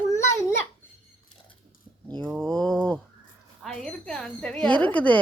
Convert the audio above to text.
ஐயோ. இருக்கு, தெரியாது. இருக்குது.